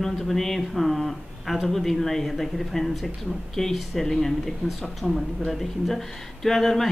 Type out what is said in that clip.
हेर्नुहुन्छ भने आजको दिनलाई हेर्दाखेरि फाइनेन्स सेक्टरमा केही सेलिङ हामी देख्न सक्छौँ भन्ने कुरा देखिन्छ। त्यो आधारमा।